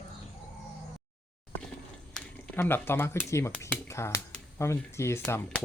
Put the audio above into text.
ลำดับต่อมาคือจี่บักพริกค่ะ ว่ามันจี่ซ้ำ